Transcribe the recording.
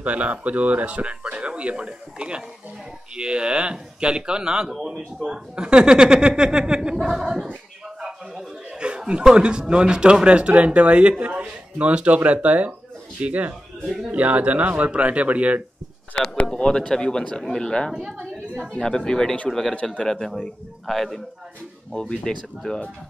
पहला आपको जो रेस्टोरेंट पड़ेगा वो ये पड़ेगा, ठीक है। ये है, क्या लिखा हुआ, नाग non stop restaurant है भाई, ये नॉन स्टॉप रहता है, ठीक है। यहाँ आ जाना और पराठे बढ़िया। आपको बहुत अच्छा व्यू मिल रहा है यहाँ पे। Pre wedding shoot वगैरह चलते रहते हैं भाई आए दिन, वो भी देख सकते हो आप।